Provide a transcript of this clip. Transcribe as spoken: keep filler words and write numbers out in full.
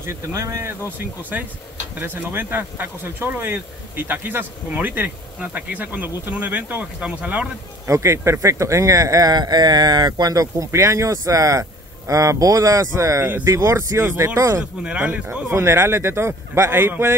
siete nueve, dos cinco seis, trece noventa, Tacos El Cholo y, y taquizas como ahorita, una taquiza cuando gusten un evento, aquí estamos a la orden. Ok, perfecto. En, eh, eh, cuando cumpleaños, uh, uh, bodas, uh, divorcios, de todo. Funerales, todo. Funerales, de todo. Va, ahí pueden.